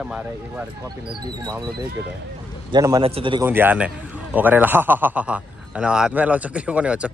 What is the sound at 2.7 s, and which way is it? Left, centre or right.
A man's voice, centre.